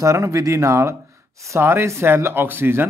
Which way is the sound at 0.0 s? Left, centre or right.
Right.